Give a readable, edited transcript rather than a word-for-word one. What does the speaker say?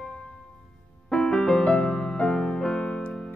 (no speech)